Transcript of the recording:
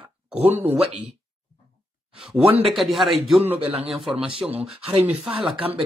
Ko honɗum waɗi? Wonde kadi haray jonnuɓe lan information on, haray mi faala kamɓe.